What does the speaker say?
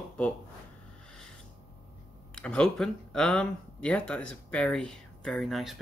But I'm hoping. Yeah, that is a very, very nice.